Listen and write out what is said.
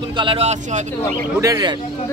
নতুন কালারও আসছে হয়তো, হুডেড র্যাট।